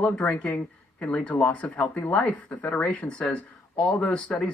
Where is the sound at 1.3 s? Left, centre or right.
Left.